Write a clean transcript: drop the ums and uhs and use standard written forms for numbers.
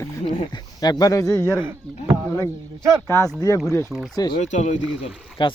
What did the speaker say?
একবার ওই যে ইয়ার মানে কাজ দিয়ে ঘুরে আসবো, বুঝছিস? ওই চল, ওইদিকে চল। কাজ।